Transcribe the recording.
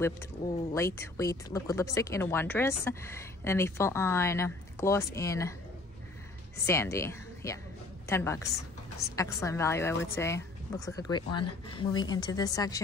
Whipped Lightweight Liquid Lipstick in Wondrous. And then the full-on gloss in Sandy. Yeah, 10 bucks. Excellent value, I would say. Looks like a great one. Moving into this section.